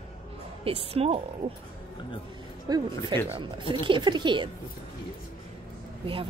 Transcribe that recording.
It's small. I know. We wouldn't fit around that. For the kids. We have